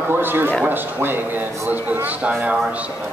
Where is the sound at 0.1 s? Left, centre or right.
Right.